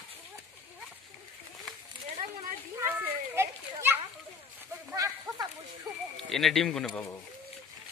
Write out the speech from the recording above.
এনে ডিম কোনে পাবো?